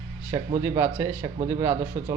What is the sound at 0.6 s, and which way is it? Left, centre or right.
A man's voice, centre.